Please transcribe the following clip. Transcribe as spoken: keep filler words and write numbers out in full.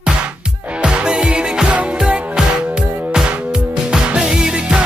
Baby, come back. Baby, come.